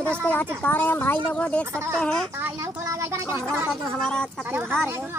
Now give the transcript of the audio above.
दोस्तों यहाँ चिपका रहे हैं हम भाई लोगों, देख सकते हैं मुहर्रम का जो हमारा आज का त्योहार है।